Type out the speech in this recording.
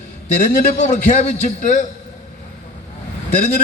തെരഞ്ഞെടുപ്പ് പ്രഖ്യാപിച്ചിട്ട്.